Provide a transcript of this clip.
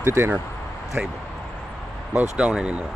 the dinner table. Most don't anymore.